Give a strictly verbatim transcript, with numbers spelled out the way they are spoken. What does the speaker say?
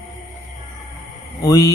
We.